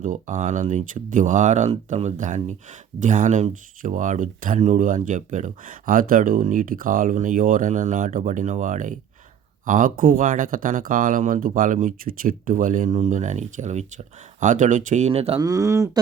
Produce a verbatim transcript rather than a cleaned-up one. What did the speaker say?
ఆనందించు దివారాంతము దాన్ని ధ్యానించేవాడు ధన్యుడు అని చెప్పాడు. అతడు నీటి కాలువన యోరన నాటబడిన వాడై ఆకు వాడక తన కాలమందు ఫలమిచ్చు చెట్టు వలె నుండునని సెలవిచ్చాడు. అతడు చేయనిదంతా.